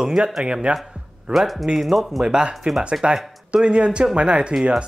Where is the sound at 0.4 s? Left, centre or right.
Right.